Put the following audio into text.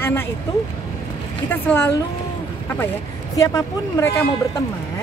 Anak itu kita selalu apa ya, siapapun mereka mau berteman.